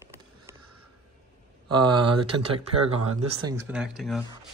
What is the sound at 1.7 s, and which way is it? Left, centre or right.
Speech, centre.